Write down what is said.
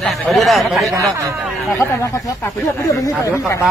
ไปด้วยได้ไปด้วยกันได้ ครับไปครับไปด้วยไปด้วยไปด้วย เดี๋ยวขับตาม